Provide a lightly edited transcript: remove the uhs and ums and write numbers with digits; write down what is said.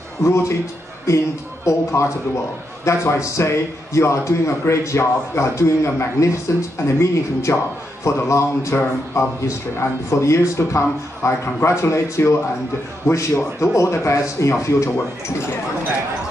Rooted in all parts of the world. That's why I say you are doing a great job, you are doing a magnificent and a meaningful job for the long term of history. And for the years to come, I congratulate you and wish you all the best in your future work. Thank you.